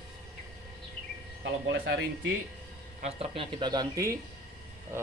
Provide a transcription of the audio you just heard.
Kalau boleh saya rinci, astronya kita ganti.